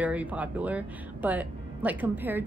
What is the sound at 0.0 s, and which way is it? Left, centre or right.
Speech, centre.